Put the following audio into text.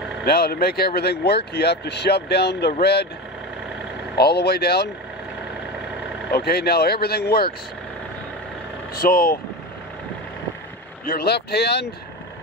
Now to make everything work, you have to shove down the red all the way down. Okay, now everything works. So your left hand